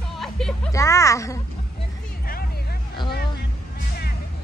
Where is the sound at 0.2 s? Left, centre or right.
Centre.